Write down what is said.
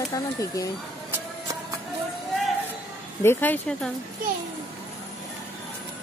નથી ક્યાંય. દેખાય છે તને?